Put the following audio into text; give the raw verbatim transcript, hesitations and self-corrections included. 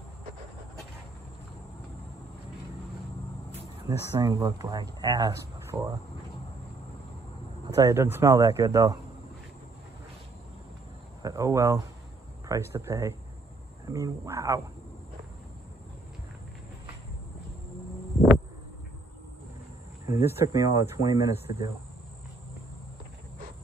And this thing looked like ass before. I'll tell you, it doesn't smell that good though. But oh well, price to pay. I mean, wow. I mean, this took me all of twenty minutes to do.